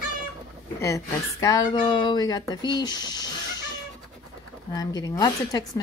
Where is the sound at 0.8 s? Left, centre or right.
Centre.